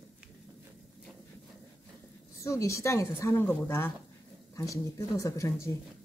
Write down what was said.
쑥이 시장에서 사는 것보다 당신이 뜯어서 그런지.